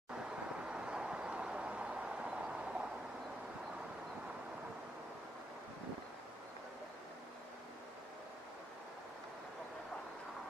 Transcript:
(no speech)